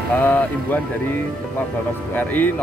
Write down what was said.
Imbauan dari Ketua Bawaslu RI.